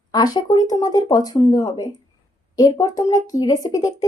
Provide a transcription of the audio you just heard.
আশা করি তোমাদের পছন্দ হবে। এরপর তোমরা কী রেসিপি দেখতে